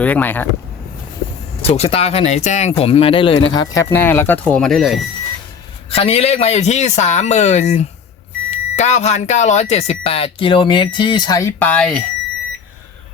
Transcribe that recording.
เลขไมล์ครับ ถูกชะตาคันไหนแจ้งผมมาได้เลยนะครับ แคปหน้าแล้วก็โทรมาได้เลย คันนี้เลขไมล์อยู่ที่ 39,978 กิโลเมตรที่ใช้ไป